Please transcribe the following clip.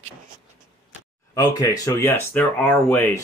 Okay, so yes, there are ways.